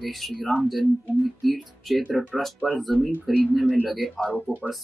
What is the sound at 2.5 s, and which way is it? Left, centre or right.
Speech, centre.